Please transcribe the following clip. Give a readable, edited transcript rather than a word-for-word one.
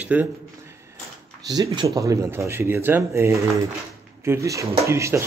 Sizi 3 otaqlı evlə tanış eləyəcəm. Gördüyünüz kimi girişdə.